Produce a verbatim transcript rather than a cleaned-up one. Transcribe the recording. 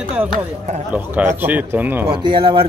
Los cachitos, ¿no?